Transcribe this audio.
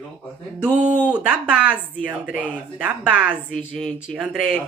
Da base, André. Da base, gente. André.